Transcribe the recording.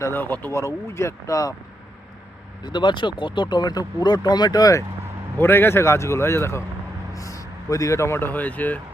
দেখো কত বড়, ওই যে একটা দেখতে পাচ্ছ কত টমেটো, পুরো টমেটোয় ভরে গেছে গাছগুলো। এই যে দেখো ওইদিকে টমেটো হয়েছে।